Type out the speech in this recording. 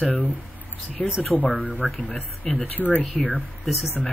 So here's the toolbar we were working with, and the two right here, this is the